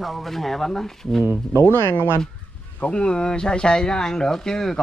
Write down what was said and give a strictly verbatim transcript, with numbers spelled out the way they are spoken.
Bên hè bánh đó. Ừ, đủ nó ăn không anh? Cũng xay xay nó ăn được chứ.